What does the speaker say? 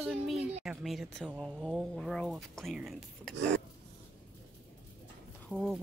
Than me. I've made it to a whole row of clearance. Look at that. Whole.